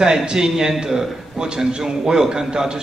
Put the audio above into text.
在这一年的过程中，我有看到就。